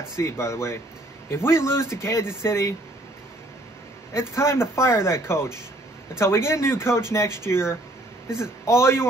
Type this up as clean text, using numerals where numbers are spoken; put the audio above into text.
Seed, by the way. If we lose to Kansas City, it's time to fire that coach. Until we get a new coach next year, this is all you